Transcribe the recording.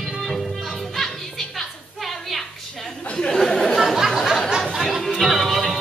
Well, for that music, that's a fair reaction.